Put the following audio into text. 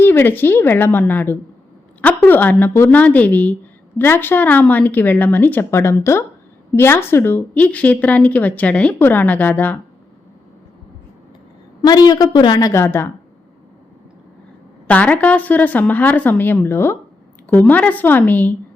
విడిచి వెళ్ళమన్నాడు. అప్పుడు అన్నపూర్ణాదేవి ద్రాక్షారామానికి వెళ్ళమని చెప్పడంతో వ్యాసుడు ఈ క్షేత్రానికి వచ్చాడని పురాణగాథ. మరి ఒక పురాణగాథ. తారకాసుర సంహార సమయంలో కుమారస్వామి